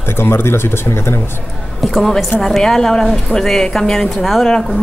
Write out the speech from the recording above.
De convertir las situaciones que tenemos. ¿Y cómo ves a la Real ahora después de cambiar de entrenador, ahora con